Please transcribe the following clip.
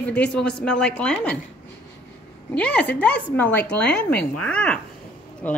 If this one smells like lemon. Yes, it does smell like lemon. Wow.